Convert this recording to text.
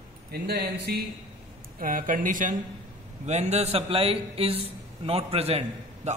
In the NC condition, when the supply is not present, the